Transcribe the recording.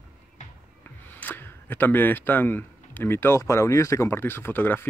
También están invitados para unirse y compartir su fotografía.